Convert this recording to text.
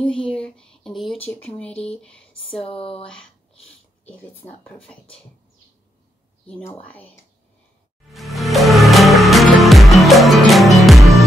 New here in the YouTube community, so if it's not perfect, you know why.